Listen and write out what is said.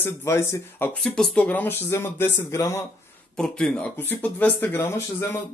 20. Ако сипа 100 грама, ще взема 10 грама протеин. Ако сипа 200 грама, ще взема.